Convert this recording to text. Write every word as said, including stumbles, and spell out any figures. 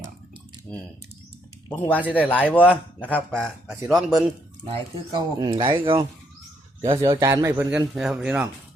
อืม บ่ฮู้ว่าสิได้หลายบ่นะครับก็ก็สิลองเบิ่ง หลายคือเก่า อืมหลายก็ เดี๋ยวสิเอาจานมาให้เพิ่นกันนะครับพี่น้อง